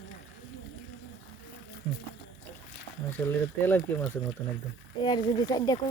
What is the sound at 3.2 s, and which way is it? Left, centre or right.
Speech, centre.